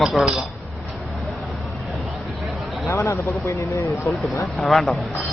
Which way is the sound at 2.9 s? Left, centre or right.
Left.